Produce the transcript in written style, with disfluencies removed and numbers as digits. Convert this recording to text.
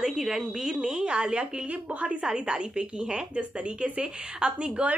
कि रणबीर ने आलिया के लिए बहुत ही सारी तारीफें की हैं, जिस तरीके से अपनी गर्ल।